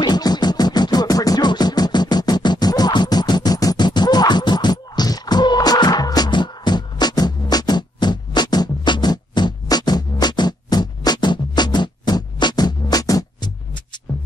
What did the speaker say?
Weeks, you two have produced.